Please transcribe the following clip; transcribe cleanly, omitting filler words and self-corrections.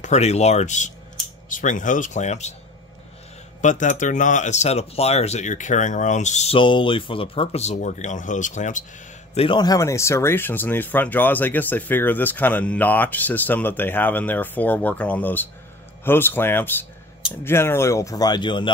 Pretty large spring hose clamps, but that they're not a set of pliers that you're carrying around solely for the purpose of working on hose clamps. They don't have any serrations in these front jaws. I guess they figure this kind of notch system that they have in there for working on those hose clamps generally will provide you enough.